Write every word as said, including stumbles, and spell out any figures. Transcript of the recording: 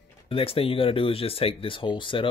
The next thing you're gonna do is just take this whole setup.